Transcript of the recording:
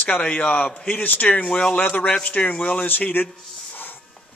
It's got a heated steering wheel, leather wrapped steering wheel, and it's heated.